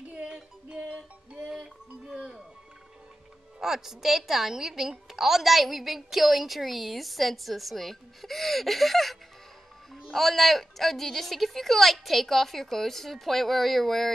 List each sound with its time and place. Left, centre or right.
0.1 s music: centre
1.5 s music: centre
3.6 s a woman's voice: centre